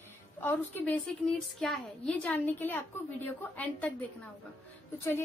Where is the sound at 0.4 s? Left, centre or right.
Centre.